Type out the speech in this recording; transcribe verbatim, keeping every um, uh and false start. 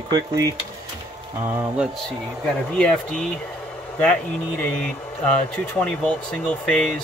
Quickly, uh, let's see, you've got a V F D. That you need a uh, two twenty volt single phase.